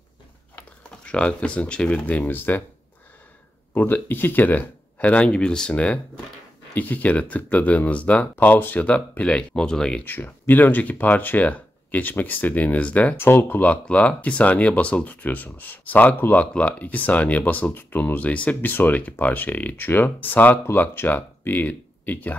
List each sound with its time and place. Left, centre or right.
1.0 s speech: centre
2.0 s speech: left
3.7 s speech: left; by 10.0 s centre
10.0 s speech: left
13.2 s speech: left
13.7 s speech: left